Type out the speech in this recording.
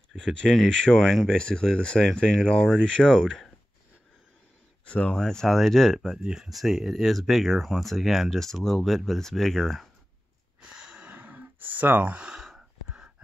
To continue showing basically the same thing it already showed. So that's how they did it. But you can see it is bigger, once again, just a little bit, but it's bigger. So.